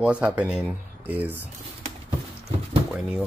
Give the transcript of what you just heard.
What's happening is when you